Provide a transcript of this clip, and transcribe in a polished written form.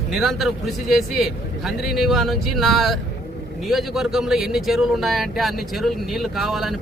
నిరంతరం కృషి చేసి హంద్రీనీవా నుంచి నా నియోజకవర్గంలో ఎన్ని చెరువులు ఉన్నాయంటే అన్ని చెరువులు నీళ్లు కావాలని.